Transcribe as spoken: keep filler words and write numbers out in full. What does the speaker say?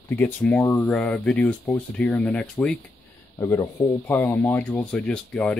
to get some more uh, videos posted here in the next week. I've got a whole pile of modules I just got.